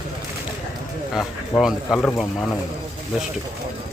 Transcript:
బాగుంది, కలర్ బాగుంది, మానవ బెస్ట్.